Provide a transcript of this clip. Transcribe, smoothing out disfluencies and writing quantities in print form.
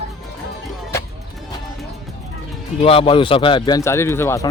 જો આ બાજુ સફાઈ અભિયાન ચાલી રહ્યું છે વાસણ.